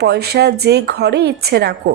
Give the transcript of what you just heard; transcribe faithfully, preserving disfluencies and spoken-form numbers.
পয়সা যে ঘরে ইচ্ছে রাখো।